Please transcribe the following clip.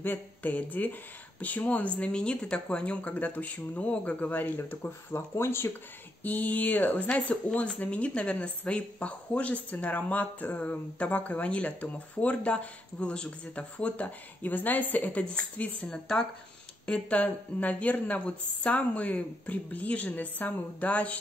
Wet Teddy. Почему он знаменитый такой, о нем когда-то очень много говорили, вот такой флакончик. И, вы знаете, он знаменит, наверное, своей похожестью на аромат табака и ванили от Тома Форда. Выложу где-то фото. И вы знаете, это действительно так. Это, наверное, вот самый приближенный, самый удачный.